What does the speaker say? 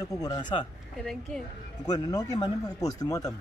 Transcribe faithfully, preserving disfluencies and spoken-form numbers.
Kogora nsa. Kerenki. Kwene nokemanye postmortem.